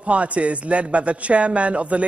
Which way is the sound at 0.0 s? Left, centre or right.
Right.